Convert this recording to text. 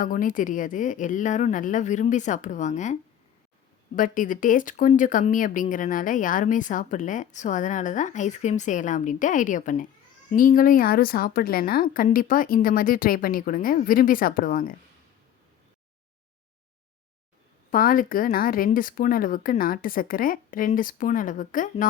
ஆகும்னே தெரியாது. எல்லாரும் நல்லா விரும்பி சாப்பிடுவாங்க. பட் இது டேஸ்ட் கொஞ்சம் கம்மி அப்படிங்கிறனால யாருமே சாப்பிடல. ஸோ அதனால தான் ஐஸ்கிரீம் செய்யலாம் அப்படின்ட்டு ஐடியா பண்ணேன். நீங்களும் யாரும் சாப்பிடலைன்னா கண்டிப்பாக இந்த மாதிரி ட்ரை பண்ணி கொடுங்க, விரும்பி சாப்பிடுவாங்க. பாலுக்கு நான் 2 ஸ்பூன் அளவுக்கு நாட்டு சர்க்கரை, 2 ஸ்பூன் அளவுக்கு.